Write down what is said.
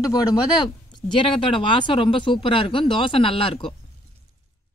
போடும்போது ஜீரகத்தோட வாசம் ரொம்ப சூப்பராக இருக்கும், தோசை நல்லா இருக்கும்.